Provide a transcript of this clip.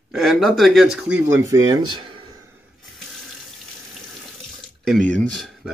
And nothing against Cleveland fans. Indians, that